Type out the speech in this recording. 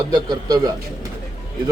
ಆದ್ಯ ಕರ್ತವ್ಯ. ಇದು.